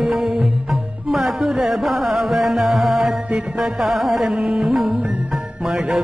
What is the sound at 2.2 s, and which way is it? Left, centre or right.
Music, centre.